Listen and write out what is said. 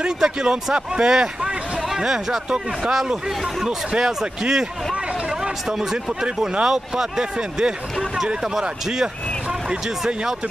30 quilômetros a pé, né? Já tô com calo nos pés aqui. Estamos indo para o tribunal para defender o direito à moradia e dizer em alto e